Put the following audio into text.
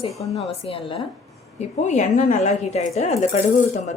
சேர்க்கணும்னு அவசியம் இல்லை. இப்போது எண்ணெய் நல்லா ஹீட் ஆகிட்டு அதில் கடுகு உளுத்தம்.